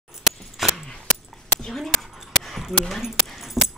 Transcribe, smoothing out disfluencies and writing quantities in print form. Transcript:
You want it? You want it?